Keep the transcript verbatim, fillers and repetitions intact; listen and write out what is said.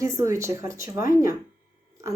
Аналізуючи харчування,